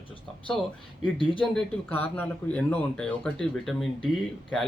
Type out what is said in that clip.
చూస్తాం. సో ఈ డీజనరేటివ్ కారణాలకు ఎన్నో ఉంటాయి. ఒకటి విటమిన్ డి,